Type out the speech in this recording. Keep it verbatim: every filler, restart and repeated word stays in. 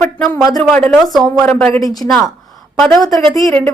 పట్నం మధురవాడలో సోమవారం ప్రకటించిన పదవ తరగతి రెండు.